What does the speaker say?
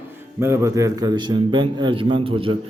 Merhaba değerli kardeşlerim, ben Ercüment Hoca.